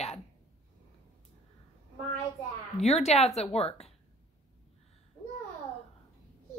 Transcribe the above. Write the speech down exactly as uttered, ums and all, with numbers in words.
Dad. My dad. Your dad's at work. No.